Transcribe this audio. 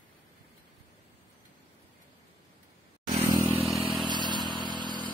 (no speech)